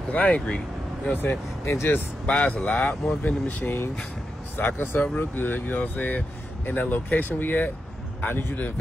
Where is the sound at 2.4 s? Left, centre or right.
Left.